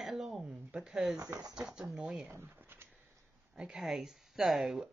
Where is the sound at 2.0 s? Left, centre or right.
Right.